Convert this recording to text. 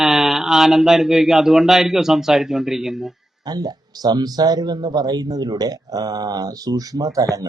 ആനന്ദം അനുഭവിക്കും, അതുകൊണ്ടായിരിക്കും സംസാരിച്ചുകൊണ്ടിരിക്കുന്നത്. അല്ല, സംസാരം എന്ന് പറയുന്നതിലൂടെ സൂക്ഷ്മ തലങ്ങൾ.